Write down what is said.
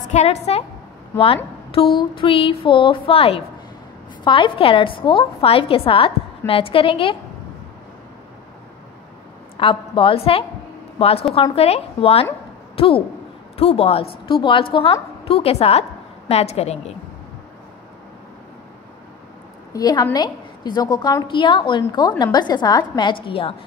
Crates हैं, 1 2 3 4 5। 5 crates को 5 के साथ मैच करेंगे। अब बॉल्स हैं, बॉल्स को काउंट करें, 1 2, 2 बॉल्स, 2 बॉल्स को हम 2 के साथ मैच करेंगे। ये हमने चीज़ों को काउंट किया और इनको नंबर्स के साथ मैच किया।